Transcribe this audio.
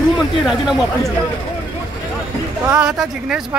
ગૃહમંત્રી રાજીનામું આપવું જોઈએ. તો આ હતા જિગ્નેશભાઈ.